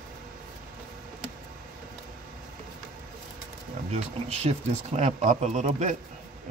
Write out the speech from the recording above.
I'm just going to shift this clamp up a little bit.